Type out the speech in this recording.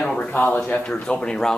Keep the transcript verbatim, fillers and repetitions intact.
Hanover College after its opening round.